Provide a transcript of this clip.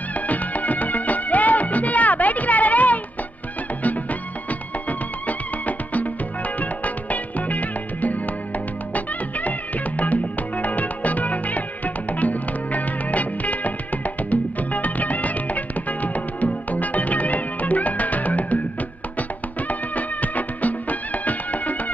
బయటికి రారా.